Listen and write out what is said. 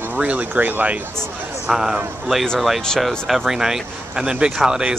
Really great lights, laser light shows every night, and then big holidays.